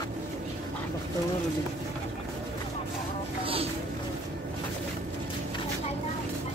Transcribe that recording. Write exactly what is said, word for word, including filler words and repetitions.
بختور.